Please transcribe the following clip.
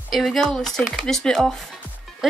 Here we go, let's take this bit off.